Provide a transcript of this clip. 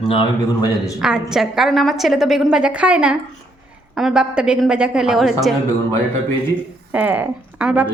না, আমি বেগুন ভাজা দিয়েছি। আচ্ছা, কারণ আমার ছেলে তো বেগুন ভাজা খায় না। আমার বাপটা বেগুন ভাজা খেলে ওর হচ্ছে বেগুন ভাজাটা পেয়েছি। হ্যাঁ, আমার বাপ।